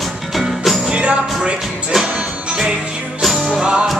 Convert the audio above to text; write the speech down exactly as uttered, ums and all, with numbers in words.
Did I break you down, make you cry?